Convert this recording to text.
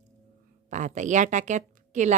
पहा आता या टाक्यात केला.